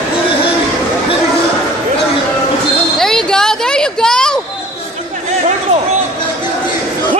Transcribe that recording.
There you go. There you go. Purple.